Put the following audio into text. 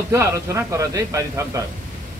ମଧ୍ୟ ଆଲୋଚନା କରାଯାଇ ପାରିଥାନ୍ତା।